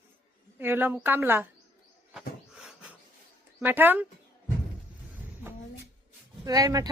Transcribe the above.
এ হলাম কামলা। ম্যাঠাম।